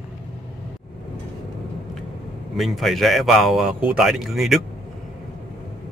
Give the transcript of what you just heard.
Mình phải rẽ vào khu tái định cư Nghi Đức.